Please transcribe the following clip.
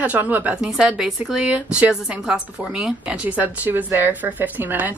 Catch on to what Bethany said. Basically, she has the same class before me, and she said she was there for 15 minutes.